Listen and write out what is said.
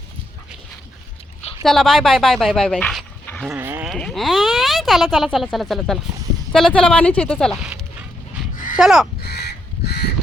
चला, bye bye bye bye bye bye. चला चला चला चला चला चला चला चला, वाणीची येतो, चला चलो.